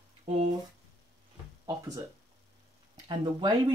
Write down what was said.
or opposite. And the way we